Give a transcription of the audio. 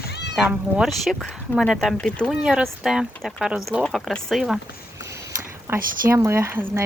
Там горщик, у мене там пітунія росте, така розлога, красива. А ще ми знайшли.